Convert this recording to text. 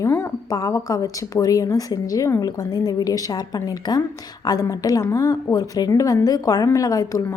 பாவக்காய் வச்சு பொரியலும் செஞ்சு உங்களுக்கு வந்து இந்த வீடியோ ஷேர் பண்ணியிருக்கேன். அது மட்டும் இல்லாமல் ஒரு ஃப்ரெண்டு வந்து குழம்பு மிளகாய் தூள்.